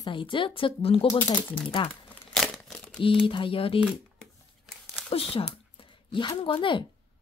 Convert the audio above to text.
사이즈, 즉 문고본 사이즈입니다. 이 다이어리, 으쌰! 이 한 권을